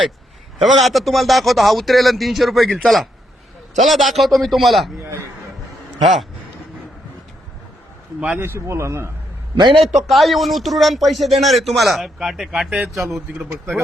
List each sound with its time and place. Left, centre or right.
0.6 s speech: centre
6.0 s speech: centre
8.4 s speech: right
9.6 s a man's voice: right
9.9 s a man's voice: centre